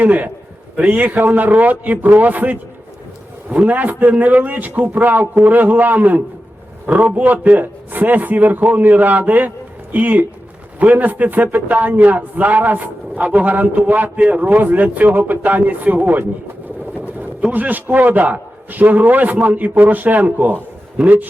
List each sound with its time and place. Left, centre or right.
0.0 s a man's voice: right
0.8 s a man's voice: centre
1.0 s a man's voice: right